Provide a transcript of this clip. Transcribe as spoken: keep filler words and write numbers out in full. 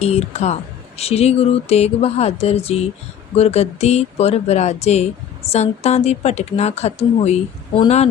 ایرکھا۔ سری گرو تیغ بہادر جی گر گدی پر براجے۔ سنگتاں دی بھٹکنا ختم ہوئی۔ اوہناں۔